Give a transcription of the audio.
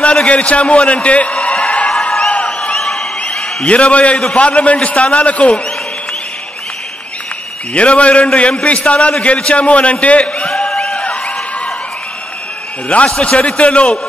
స్థానాలు గెలిచాము అనంటే 25 పార్లమెంటు స్థానాలకు 22 ఎంపీ స్థానాలు గెలిచాము అనంటే రాష్ట్ర చరిత్రలో.